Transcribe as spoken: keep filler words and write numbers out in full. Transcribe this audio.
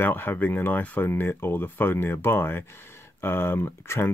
Having an iPhone near or the phone nearby, um,